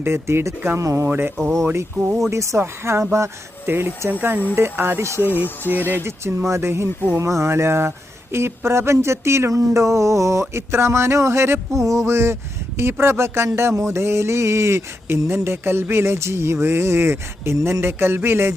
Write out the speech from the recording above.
തിടുക്കമോടെ ഓടിക്കൂടി സ്വഹാബ തെളിച്ചം കണ്ട് അതിശയിച്ച് രചിച്ചു മദ്ഹിൻ പൂമാല. ഈ പ്രപഞ്ചത്തിലുണ്ടോ ഇത്ര മനോഹര പൂവ്? ഈ പ്രഭ കണ്ട മുതലി ഇന്നെന്റെ കൽബിലെ ജീവ്, ഇന്നെന്റെ കൽബിലെ.